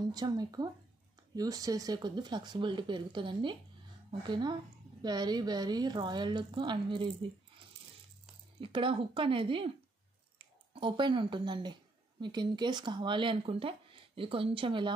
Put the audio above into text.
కొంచెం మీకు యూస్ చేసే కొద్దీ ఫ్లెక్సిబిలిటీ పెరుగుతుందండి, ఓకేనా? Very very royal look. And మీరు ఇది ఇక్కడ హుక్ అనేది ఓపెన్ ఉంటుందండి. మీకు ఇన్ కేస్ కావాలి అనుకుంటే ఇది కొంచెం ఇలా.